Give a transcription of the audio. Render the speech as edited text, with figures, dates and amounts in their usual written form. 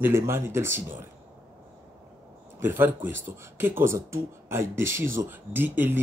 Nelle mani del Signore. Per fare questo, che cosa tu hai deciso di